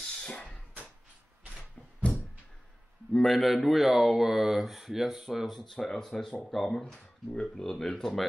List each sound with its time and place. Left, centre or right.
0.0 s a sound: centre
3.1 s speech: centre
5.6 s speech: centre
6.8 s speech: left
7.4 s speech: centre